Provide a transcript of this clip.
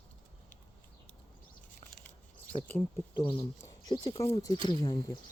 З таким підтоном. Що цікаво у цій троянді?